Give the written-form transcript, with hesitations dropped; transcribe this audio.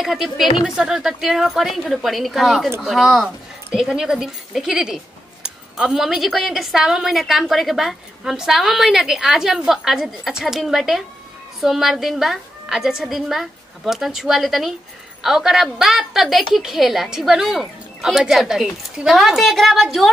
खातिर पेनी में सटल त टेढ़ा करे के न पड़ी, निकाले के न पड़ी। हाँ। त एकनियो के दिन देखी दीदी, अब मम्मी जी कहियन के सावा महीना काम करे के बा, हम सावा महीना के आज हम आज अच्छा दिन बाटे, सोमवार दिन बा, आज अच्छा दिन बा, बर्तन छुआ ले तनी, आ ओकरा बाद त देखी खेला, ठीक बनू? अब जा तनी, ठीक बनू? तो एकरा बाद जोड़।